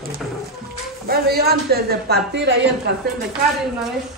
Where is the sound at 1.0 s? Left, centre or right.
Right.